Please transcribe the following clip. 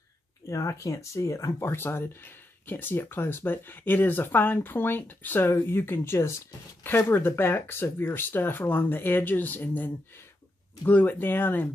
Yeah, I can't see it. I'm farsighted. Can't see up close, but it is a fine point, so you can just cover the backs of your stuff along the edges and then glue it down and